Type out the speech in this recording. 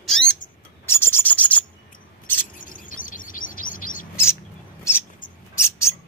(no speech)